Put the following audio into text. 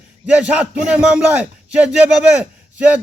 যে 7 খুনের মামলায় সে যেভাবে সে।